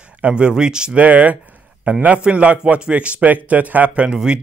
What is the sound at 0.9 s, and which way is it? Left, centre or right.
Speech, right.